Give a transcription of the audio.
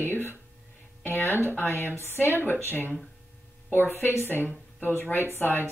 And I am sandwiching or facing those right sides.